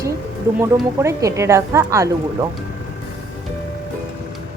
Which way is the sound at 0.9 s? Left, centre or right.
Centre.